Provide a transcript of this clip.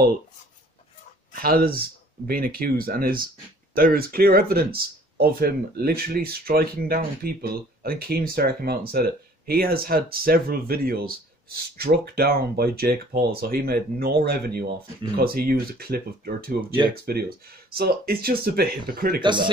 Has been accused, and there is clear evidence of him literally striking down people. I think Keemstar came out and said it. He has had several videos struck down by Jake Paul, so he made no revenue off it because he used a clip of or two of Jake's videos. So it's just a bit hypocritical. That's the